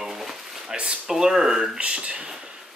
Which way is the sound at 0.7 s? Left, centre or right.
Right.